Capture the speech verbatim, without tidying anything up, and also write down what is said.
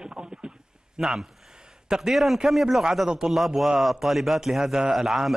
نعم، تقديرا كم يبلغ عدد الطلاب والطالبات لهذا العام؟